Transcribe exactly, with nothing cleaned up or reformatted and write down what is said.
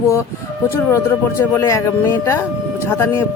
প্রচুর রৌদ্র পড়ছে বলে এক মেয়েটা ছাতা নিয়ে।